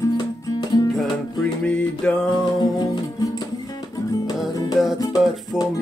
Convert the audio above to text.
Can't bring me down, and that's bad for me.